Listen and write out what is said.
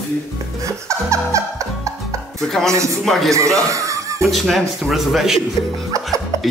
So kann man ins Zoomer gehen, oder? Which name's the reservation?